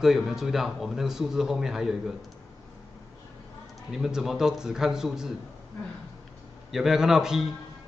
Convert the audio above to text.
各位有没有注意到，我们那个数字后面还有一个？你们怎么都只看数字？有没有看到 P？